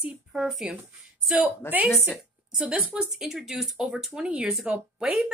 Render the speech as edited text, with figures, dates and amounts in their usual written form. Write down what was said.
Perfume. So this was introduced over 20 years ago, way